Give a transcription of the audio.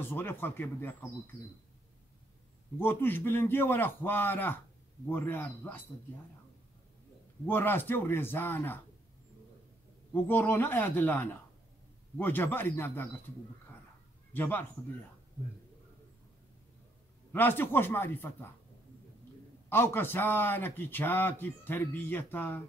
Zorê bi xelkê bide qebûlkirin. Got tu ji bilindiyê were xware, got rêya rast e diyar e. Got rastê û rêzan e. Û got ronaya dilan e. Got cebarî di nav da girtibû bikara. Cebar Xwedê ye. Rastî xweş marîfet e. Ew kesanekî çakî bi terbiyet e.